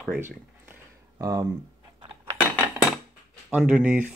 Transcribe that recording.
Crazy. Underneath